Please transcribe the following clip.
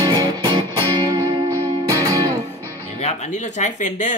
เห็นไหมครับอันนี้เราใช้ Fender